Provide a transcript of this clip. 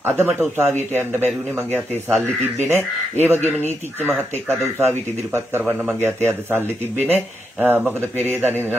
අද මට උසාවියට යන්න බැරි වුණේ මගේ අතේ සල්ලි තිබ්බේ නෑ. ඒ වගේම නීතිඥ මහත්තයෙක් අද උසාවියට ඉදිරිපත් කරවන්න මගේ අතේ අද සල්ලි තිබ්බේ නෑ. මොකද පෙරේදා.